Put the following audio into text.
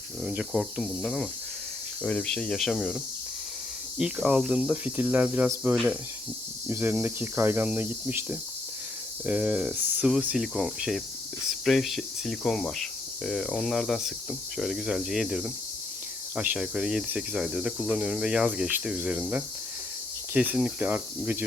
Önce korktum bundan ama öyle bir şey yaşamıyorum. İlk aldığımda fitiller biraz böyle üzerindeki kayganlığı gitmişti. Sıvı silikon, sprey silikon var. Onlardan sıktım. Şöyle güzelce yedirdim. Aşağı yukarı 7-8 aydır da kullanıyorum ve yaz geçti üzerinden. Kesinlikle artık gıcır.